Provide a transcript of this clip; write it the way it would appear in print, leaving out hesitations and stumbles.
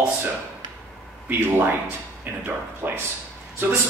Also be light in a dark place. So this is